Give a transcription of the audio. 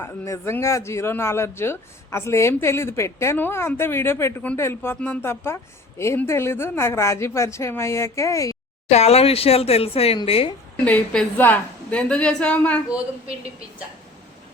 నిజంగా zero knowledge, అసలు ఏం తెలీదు. పెట్టాను అంతే, వీడియో పెట్టుకుంటూ వెళ్ళిపోతున్నాను తప్ప ఏం తెలీదు నాకు. రాజీ పరిచయం అయ్యాకే చాలా విషయాలు తెలిసాయండి. పిజ్జా దేంతో చేసావమ్మా? గోధుమ పిండి పిజ్జా.